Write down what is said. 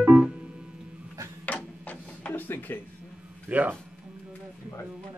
Just in case. Yeah.